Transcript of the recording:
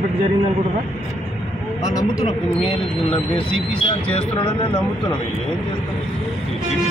జరిగింది అనుకుంటున్నా? నమ్ముతున్నాం. మీరు సిపి సార్ చేస్తున్నాడని నమ్ముతున్నాం. ఏం చేస్తాం? సిపి.